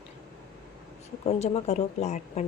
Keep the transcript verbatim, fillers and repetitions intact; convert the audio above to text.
So கொஞ்சமாக கருவேப்பிலை add பண்ணி.